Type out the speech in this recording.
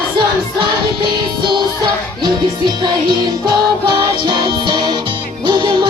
Разом славити Ісуса, люди всіх країн побачать це. Будемо.